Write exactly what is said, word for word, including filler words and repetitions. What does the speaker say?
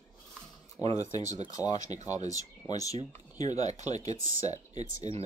One of the things with the Kalashnikov is once you hear that click, it's set. It's in there.